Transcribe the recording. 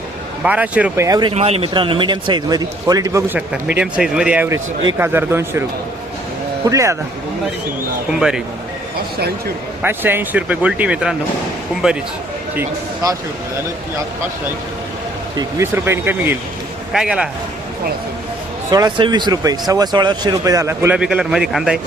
1200 रुपये ॲव्हरेज माल आहे मित्रांनो. मीडियम साईजमध्ये क्वालिटी बघू शकता. मीडियम साईजमध्ये ॲव्हरेज 1200 रुपये. कुठले आता? कुंभारी. 580 रुपये. 580 रुपये गोल्टी मित्रांनो कुंभारीची. ठीक. 600 रुपये झाले की आज 580. ठीक, 20 रुपयांनी कमी गेली. काय गेला? 1620 रुपये, 1625 रुपये झाला. गुलाबी कलरमध्ये कांदा आहे.